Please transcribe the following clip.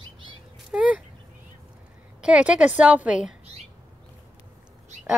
Okay, take a selfie.